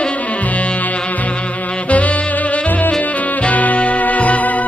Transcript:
(no speech)